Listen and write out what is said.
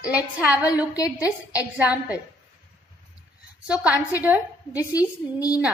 Let's have a look at this example. So consider this is Neena.